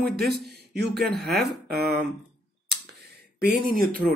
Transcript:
With this, you can have pain in your throat.